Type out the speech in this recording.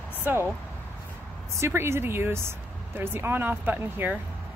So, super easy to use. There's the on-off button here.